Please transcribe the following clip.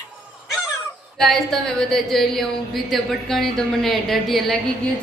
Guys, તમે બધા જોઈ લ્યો, હું ભીતે ભટકાણી તો મને દાઢીએ લાગી ગયું.